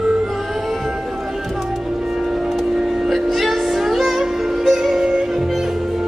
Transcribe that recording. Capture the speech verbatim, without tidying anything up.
But just let me be.